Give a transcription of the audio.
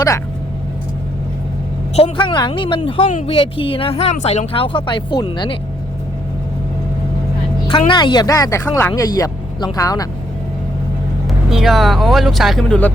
ถอ่ะ ผมข้างหลังนี่มันห้อง VIP นะ ห้ามใส่รองเท้าเข้าไปฝุ่นนะเนี่ย ข้างหน้าเหยียบได้แต่ข้างหลังอย่าเหยียบรองเท้าน่ะ นี่ก็โอ้ยลูกชายขึ้นมาดูรถ